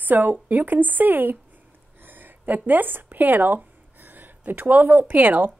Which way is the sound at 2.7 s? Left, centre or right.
Right.